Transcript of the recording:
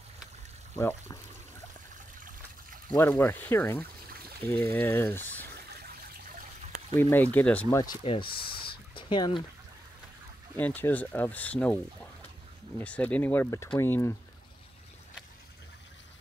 Well, what we're hearing is we may get as much as 10 inches of snow. They said anywhere between